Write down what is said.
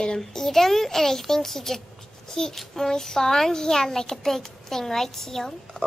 Eat him, and I think when we saw him, he had like a big thing right here.